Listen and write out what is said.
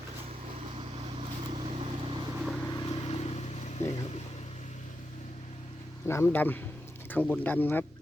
นี่ครับ น้ำดำ ข้างบนดำนะครับ